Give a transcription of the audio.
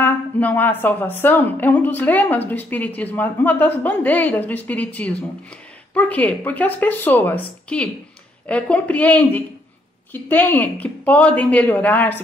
Não há salvação é um dos lemas do Espiritismo, uma das bandeiras do Espiritismo. Por quê? Porque as pessoas que compreendem que podem melhorar-se,